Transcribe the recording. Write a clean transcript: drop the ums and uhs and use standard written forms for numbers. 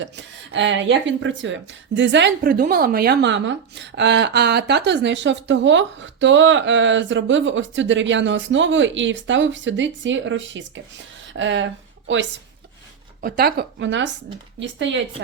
Як він працює? Дизайн придумала моя мама, а тато знайшов того, хто зробив ось цю дерев'яну основу і вставив сюди ці розчіски. Ось. Отак у нас дістається.